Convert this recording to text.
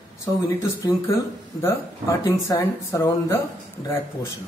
So we need to sprinkle the parting sand surround the drag portion.